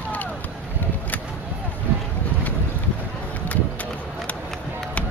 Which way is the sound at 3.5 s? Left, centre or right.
Left.